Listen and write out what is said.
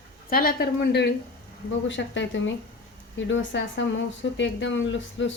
चला तर मंडळी, बघू शकताय तुम्ही, ही डोसा असा मऊसूत एकदम लुसलुस.